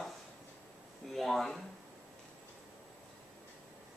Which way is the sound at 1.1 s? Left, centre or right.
Centre.